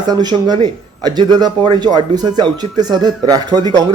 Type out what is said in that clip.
अनुषंगाने अजितदादा पवार यांच्या वाढदिवसाचे औचित्य साधत राष्ट्रवादी काँग्रेस.